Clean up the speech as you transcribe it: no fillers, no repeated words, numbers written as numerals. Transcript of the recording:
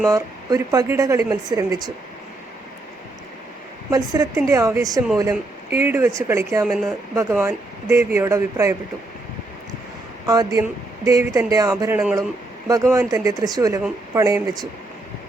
ഒരു പകിടകളി മത്സരം വെച്ചു. മത്സരത്തിന്റെ ആവേശം മൂലം ഈടുവെച്ച് കളിക്കാമെന്ന് ഭഗവാൻ ദേവിയോട് അഭിപ്രായപ്പെട്ടു. ആദ്യം ദേവി തന്റെ ആഭരണങ്ങളും ഭഗവാൻ തന്റെ തൃശൂലവും പണയം വെച്ചു.